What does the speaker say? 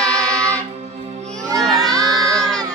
You are.